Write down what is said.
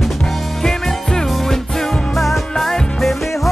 Came into my life, made me.